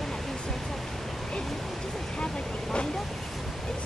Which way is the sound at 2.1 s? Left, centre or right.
Left.